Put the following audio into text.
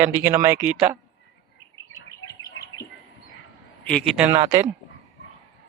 Hindi nyo na makikita. Ikit na natin.